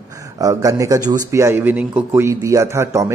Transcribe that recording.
गन्ने का जूस पिया इवनिंग को, कोई दिया था।